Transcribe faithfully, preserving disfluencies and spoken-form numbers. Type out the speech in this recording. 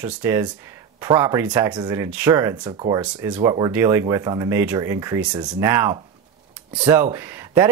Is property taxes and insurance, of course, is what we're dealing with on the major increases now. So that